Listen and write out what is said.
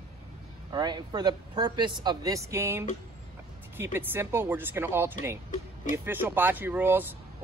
All right, and for the purpose of this game, to keep it simple, we're just gonna alternate. The official bocce rules.